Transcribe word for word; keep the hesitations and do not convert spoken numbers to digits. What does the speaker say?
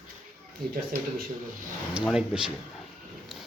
এটার চাইতে বেশি হবে। অনেক বেশি।